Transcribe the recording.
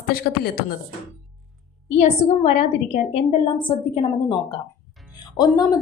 മസ്തിഷ്കത്തിലെത്തുന്നത്. ഈ അസുഖം വരാതിരിക്കാൻ എന്തെല്ലാം ശ്രദ്ധിക്കണമെന്ന് നോക്കാം. ഒന്നാമത്.